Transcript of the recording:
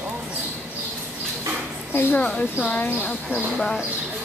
That girl is riding up her butt.